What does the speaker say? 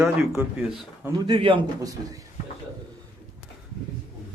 Дядю, капець. А ну йди в ямку посвіти.